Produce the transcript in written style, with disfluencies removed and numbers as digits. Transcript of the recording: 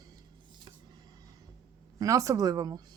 На особливому.